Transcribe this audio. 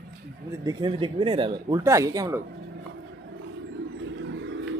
मुझे दिखने में दिख भी नहीं रहा भाई, उल्टा आ गया क्या हम लोग?